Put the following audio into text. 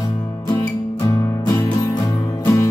(no speech)